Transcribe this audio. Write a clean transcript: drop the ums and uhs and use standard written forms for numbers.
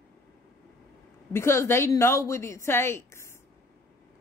Because they know what it takes.